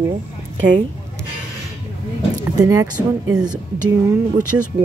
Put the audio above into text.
Okay. The next one is Dune, which is